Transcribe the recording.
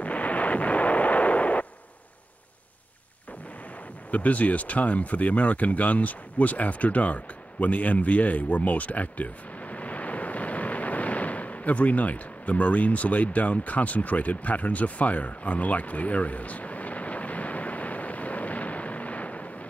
The busiest time for the American guns was after dark, when the NVA were most active. Every night, the Marines laid down concentrated patterns of fire on likely areas.